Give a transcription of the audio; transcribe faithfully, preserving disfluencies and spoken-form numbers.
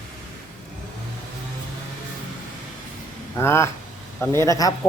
อ่าตอนนี้นะครับ